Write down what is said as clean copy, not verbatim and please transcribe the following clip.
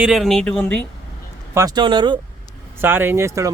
Interior నీట్గా ఉంది. First owner. Sir ఏం చేస్తాడో.